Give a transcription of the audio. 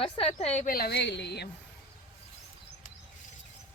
વરસાદ થાય એ પેલા વેઈ લઈએ એમ.